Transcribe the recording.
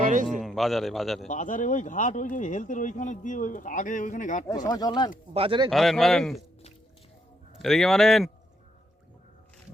বাজারে বাজারে। বাজারে ওই ঘাট, ওই যে হেলথের ওইখানে দিয়ে ওই আগে ওইখানে ঘাট করা। সবাই জল নেন। বাজারে। মারেন মারেন, এদিকে মারেন।